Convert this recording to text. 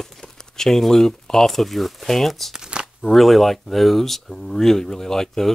Chain lube off of your pants. Really like those. I really, really like those.